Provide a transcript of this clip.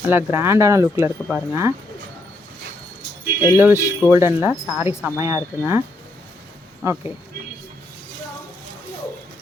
நல்லா கிராண்டான லுக்கில் இருக்குது பாருங்கள். எல்லோவிஷ் கோல்டனில் சாரீ செமையாக இருக்குங்க. ஓகே.